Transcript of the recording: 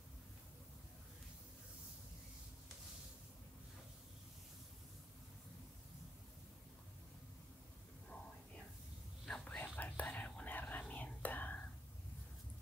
Muy bien. No puede faltar alguna herramienta.